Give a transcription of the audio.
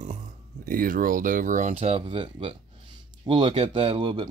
He's rolled over on top of it, but we'll look at that a little bit.